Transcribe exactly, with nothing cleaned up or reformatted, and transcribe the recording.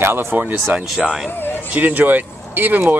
California sunshine. She'd enjoy it even more.